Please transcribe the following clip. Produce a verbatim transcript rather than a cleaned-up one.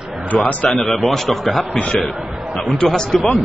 Du hast deine Revanche doch gehabt, Michel. Na, und du hast gewonnen.